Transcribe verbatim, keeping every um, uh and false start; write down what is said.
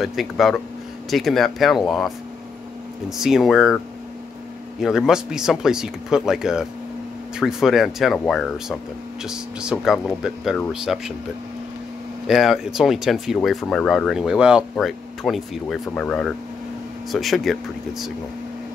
I'd think about taking that panel off and seeing where, you know, there must be someplace you could put like a three foot antenna wire or something, just, just so it got a little bit better reception. But yeah, it's only ten feet away from my router anyway. Well, all right, twenty feet away from my router. So it should get pretty good signal.